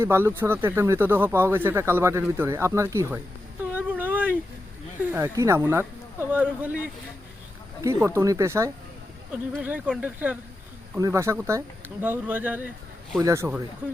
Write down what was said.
বাল্লুকছড়াতে একটা মৃতদেহ পাওয়া গেছে একটা কালভার্টের ভিতরে, আপনার কি হয়? আমার বড় ভাই। কি নাম ওনার? আমার বলি। কি করতো উনি পেশায়? উনি পেশায় কন্ট্রাক্টর। উনি বাসা কোথায়? বাবুর বাজারে। কৈলা শহরে।